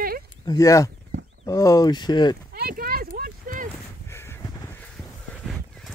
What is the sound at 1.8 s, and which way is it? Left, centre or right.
Speech, left.